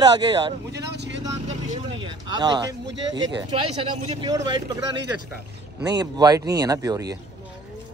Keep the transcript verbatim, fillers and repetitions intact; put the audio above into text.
आगे यार। मुझे ना वो छह दांत का इशू नहीं है। आप हाँ, देखिए, मुझे एक चॉइस है ना, मुझे प्योर व्हाइट बकरा नहीं जचता। नहीं, व्हाइट नहीं है ना प्योर ये।